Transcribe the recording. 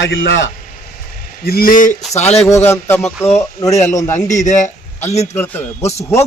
ಆಗಿಲ್ಲ. ಇಲ್ಲಿ ಶಾಲೆಗೆ ಹೋಗೋಂಥ ಮಕ್ಕಳು ನೋಡಿ, ಅಲ್ಲೊಂದು ಅಂಗಡಿ ಇದೆ, ಅಲ್ಲಿ ನಿಂತ್ಕೊಳ್ತವೆ. ಬಸ್ ಹೋಗಿ.